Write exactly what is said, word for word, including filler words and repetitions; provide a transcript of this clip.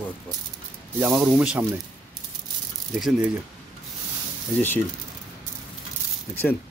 এই যে আমার রুমের সামনে দেখছেন, এই যে এই যে শিল দেখছেন।